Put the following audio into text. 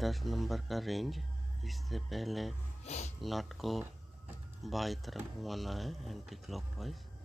10 number का range. इससे पहले नट को बाईं तरफ घुमाना है एंटी क्लॉकवाइज।